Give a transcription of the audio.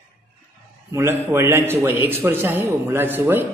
वडिलांचे वय एक्स वर्ष आहे व मुलाचे वय.